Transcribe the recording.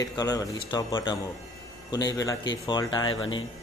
Red colour भनेको स्टप button हो। कुनै बेला केही फल्ट आयो भने।